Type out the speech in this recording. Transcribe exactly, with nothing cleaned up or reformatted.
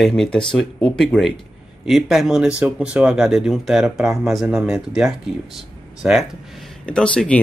Permite esse upgrade. E permaneceu com seu H D de um tera para armazenamento de arquivos, certo? Então é o seguinte.